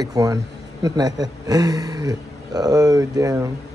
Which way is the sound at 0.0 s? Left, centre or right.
Centre.